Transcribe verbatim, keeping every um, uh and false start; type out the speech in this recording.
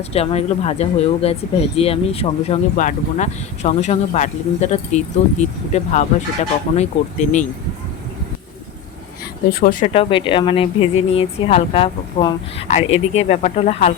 আমার এগুলো ভাজা হয়েও গেছে। ভেজে আমি সঙ্গে সঙ্গে বাটবো না, সঙ্গে সঙ্গে বাটলে কিন্তু একটা তেতো তিতকুটে ভাব হয়, সেটা কখনোই করতে নেই। তো সর্ষেটাও বেটে মানে ভেজে নিয়েছি হালকা। আর এদিকে ব্যাপারটা হলো হালকা।